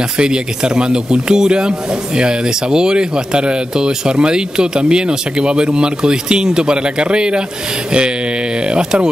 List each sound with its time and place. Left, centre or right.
0.2 s speech: right
8.6 s speech: right